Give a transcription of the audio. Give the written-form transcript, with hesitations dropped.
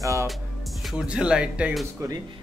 সূর্যের লাইটটা ইউজ করি।